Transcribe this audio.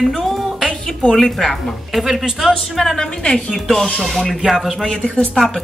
Μενού έχει πολύ πράγμα. Ευελπιστώ σήμερα να μην έχει τόσο πολύ διάβασμα, γιατί χθες τα.